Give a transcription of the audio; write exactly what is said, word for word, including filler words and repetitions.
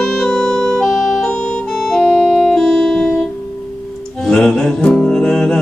La la la.